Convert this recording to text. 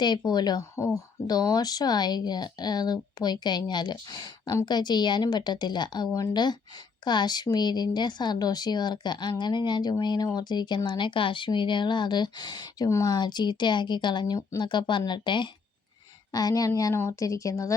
പോവുമല്ലോ. ഓ, ദോഷമായി അത് പോയി കഴിഞ്ഞാൽ നമുക്കത് ചെയ്യാനും പറ്റത്തില്ല. അതുകൊണ്ട് കാശ്മീരിന്റെ സർദോഷി വർക്ക് അങ്ങനെ ഞാൻ ചുമ്മാ ഇങ്ങനെ ഓർത്തിരിക്കുന്നതാണ്. കാശ്മീരികൾ അത് ചുമ്മാ ചീത്തയാക്കി കളഞ്ഞു എന്നൊക്കെ പറഞ്ഞിട്ടേ അങ്ങനെയാണ് ഞാൻ ഓർത്തിരിക്കുന്നത്.